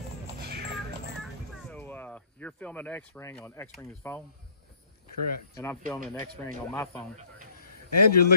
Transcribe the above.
So you're filming Xring on Xring's phone? Correct. And I'm filming Xring on my phone. And you're looking.